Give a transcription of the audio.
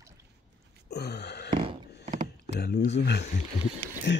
Did I lose him?